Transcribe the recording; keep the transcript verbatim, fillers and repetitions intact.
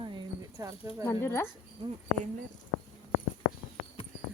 ఏంది చాలాసేపు మందుర్రా? ఉమ్, ఏం లేదు.